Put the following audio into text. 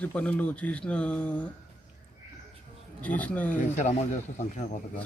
పనులు చేసిన కేసీఆర్ అమలు చేస్తూ సంక్షేమ పథకాలు.